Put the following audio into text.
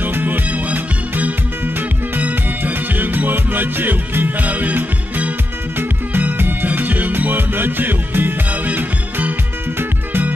Okonywa. Uta chieng' moro nwachiew gi hawi. Uta chieng' moro nwachiew gi hawi.